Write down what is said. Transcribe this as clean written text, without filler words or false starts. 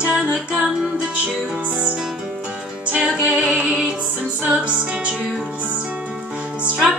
And a gun that shoots, tailgates and substitutes. Strap.